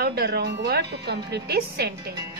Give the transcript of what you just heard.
Out the wrong word to complete this sentence.